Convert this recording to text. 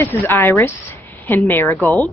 This is Iris and Marigold.